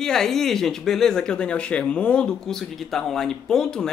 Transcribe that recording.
E aí, gente, beleza? Aqui é o Daniel Chermont, do curso de guitarra online.net.